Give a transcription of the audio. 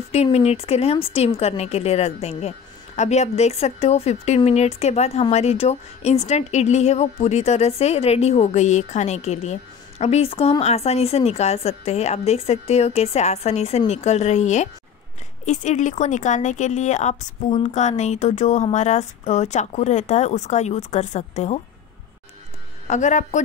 15 minutes के लिए हम स्टीम करने के लिए रख देंगे। अभी आप देख सकते हो 15 मिनट्स के बाद हमारी जो इंस्टेंट इडली है वो पूरी तरह से रेडी हो गई है खाने के लिए। अभी इसको हम आसानी से निकाल सकते हैं। आप देख सकते हो कैसे आसानी से निकल रही है। इस इडली को निकालने के लिए आप स्पून का नहीं तो जो हमारा चाकू रहता है उसका यूज़ कर सकते हो। अगर आपको